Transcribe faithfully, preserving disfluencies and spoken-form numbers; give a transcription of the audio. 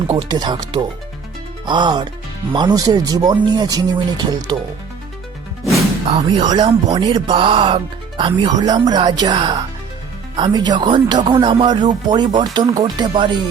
করতে থাকতো আর মানুষের জীবন নিয়ে ছিনিমিনি খেলতো। আমি হলাম বনের বাঘ, আমি হলাম রাজা, আমি যখন তখন আমার রূপ পরিবর্তন করতে পারি।